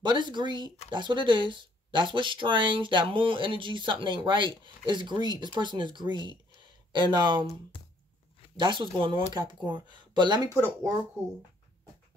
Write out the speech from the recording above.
But it's greed. That's what it is. That's what's strange. That moon energy, something ain't right. It's greed. This person is greed. And that's what's going on, Capricorn. But let me put an oracle.